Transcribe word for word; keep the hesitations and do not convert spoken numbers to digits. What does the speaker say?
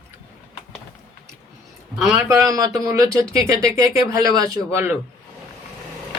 আমার করার মতো মূলো ছেচকি খেতে কে কে ভালোবাসো বলো।